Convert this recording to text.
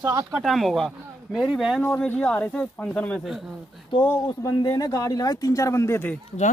7 का टाइम होगा, मेरी बहन और मैं जी आ रहे थे फंक्शन में से, तो उस बंदे ने गाड़ी लगाई, 3-4 बंदे थे।